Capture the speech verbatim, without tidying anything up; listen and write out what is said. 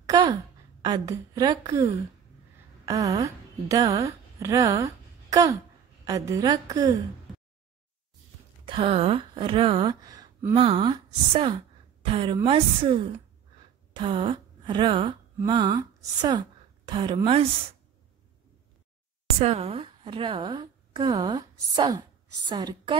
क अदरक। अ द र क अदरक। थ र म स थर्मस। थ र म स थर्मस। स र क स सर्कस।